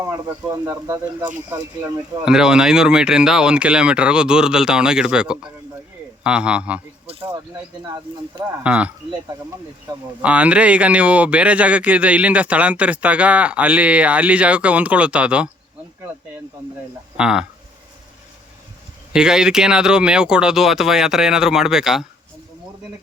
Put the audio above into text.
ಮಾಡಬೇಕು, ಒಂದು ಅರ್ಧದಿಂದ ಮುಕ್ಕಾಲು ಕಿಲೋಮೀಟರ್. ಅಂದರೆ ಒಂದು 500 ಮೀಟ್ರಿಂದ 1 ಕಿಲೋಮೀಟರ್ವರೆಗೂ ದೂರದಲ್ಲಿ ತಗೊಂಡೋಗಿ ಇಡಬೇಕು. ತಗೊಂಡೋಗಿ ಹಾಂ ಹಾಂ ಹಾಂ ಇಟ್ಬಿಟ್ಟು 15 ದಿನ ಆದ ನಂತರ ಇಲ್ಲೇ ತಗೊಂಬಂದು ಇಟ್ಕೋಬಹುದು. ಅಂದರೆ ಈಗ ನೀವು ಬೇರೆ ಜಾಗಕ್ಕೆ ಇದು ಇಲ್ಲಿಂದ ಸ್ಥಳಾಂತರಿಸಿದಾಗ ಅಲ್ಲಿ ಅಲ್ಲಿ ಜಾಗಕ್ಕೆ ಹೊಂದ್ಕೊಳ್ಳುತ್ತಾ ಅದು? ಹೊಂದ್ಕೊಳ್ಳುತ್ತೆ, ಏನ್ ತೊಂದರೆ ಇಲ್ಲ. ಹಾಂ, ಈಗ ಇದಕ್ಕೇನಾದರೂ ಮೇವು ಕೊಡೋದು ಅಥವಾ ಯಾವ ಥರ ಏನಾದರೂ ಮಾಡಬೇಕಾ? ಒಂದು 3 ದಿನಕ್ಕೆ.